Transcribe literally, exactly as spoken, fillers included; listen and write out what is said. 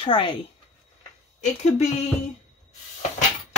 Tray. It could be